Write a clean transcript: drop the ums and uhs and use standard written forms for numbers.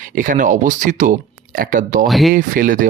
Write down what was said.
এখানে অবস্থিত একটা দহে ফেলে দেওয়া।